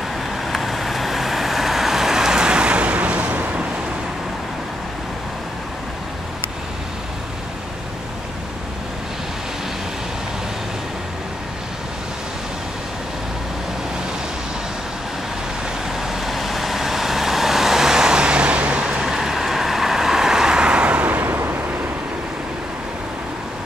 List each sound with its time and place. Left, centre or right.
0.5 s vehicle: centre; by 3.6 s right
16.0 s vehicle: centre; by 21.4 s right
21.4 s vehicle: right